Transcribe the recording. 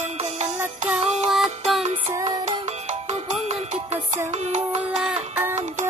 Janganlah kau waton serem, hubungan kita semula ada.